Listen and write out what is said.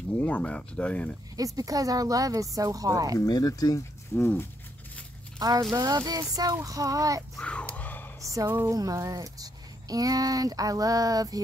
Warm out today, ain't it? It's because our love is so hot. That humidity. Our love is so hot. So much. And I love